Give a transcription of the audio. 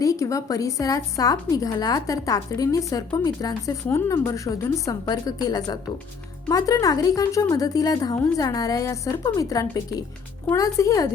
किंवा परिसरात साप निघाला तर तातडीने सर्पमित्रांचे फोन नंबर शोधून संपर्क केला जातो. मात्र नागरिकांच्या मदतीला धावून जाणाऱ्या या सर्पमित्रांपैकी कोणाचेही.